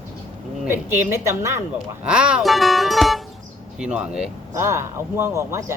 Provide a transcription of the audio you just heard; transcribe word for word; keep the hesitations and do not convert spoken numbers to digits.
เป็นเกมในตำนานบอกว่า อ้าวพี่น้องเอ้ย อ่าเอาห่วงออกมาจาก